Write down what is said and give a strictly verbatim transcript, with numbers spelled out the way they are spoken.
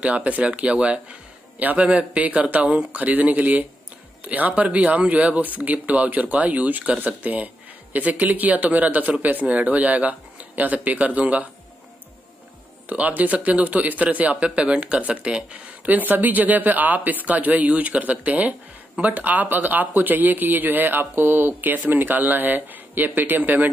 यहाँ पे सिलेक्ट किया हुआ है। यहाँ पे मैं पे करता हूँ खरीदने के लिए, तो यहाँ पर भी हम जो है वो गिफ्ट वाउचर का यूज कर सकते हैं। जैसे क्लिक किया तो मेरा दस रुपये इसमें ऐड हो जाएगा, यहाँ से पे कर दूंगा। तो आप देख सकते हैं दोस्तों इस तरह से आप पे पेमेंट कर सकते हैं। तो इन सभी जगह पे आप इसका जो है यूज कर सकते हैं। बट आप अगर आपको चाहिए कि ये जो है आपको कैश में निकालना है या पेटीएम पेमेंट।